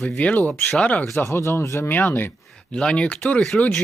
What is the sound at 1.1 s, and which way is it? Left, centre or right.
Speech, left.